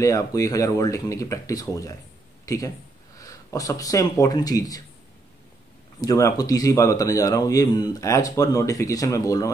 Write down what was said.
आपको 1000 वर्ड लिखने की प्रैक्टिस हो जाए, ठीक है। और सबसे इंपॉर्टेंट चीज़ जो मैं आपको तीसरी बात बताने जा रहा हूँ, ये as per notification मैं बोल रहा हूँ।